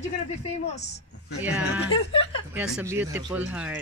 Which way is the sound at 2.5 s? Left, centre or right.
Centre.